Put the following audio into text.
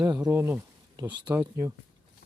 Гроно достатньо.